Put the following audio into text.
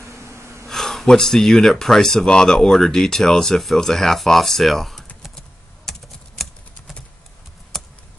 What's the unit price of all the order details if it was a half off sale?